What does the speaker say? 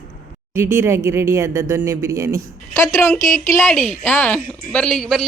ದಿಢೀರಾಗಿ ರೆಡಿಯಾದ ದೊನ್ನೆ ಬಿರಿಯಾನಿ. ಕತ್ರೋಂಕಿ ಕಿಲಾಡಿ. ಹಾಂ, ಬರ್ಲಿ ಬರ್ಲಿ.